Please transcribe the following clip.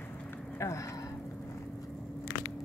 Ugh.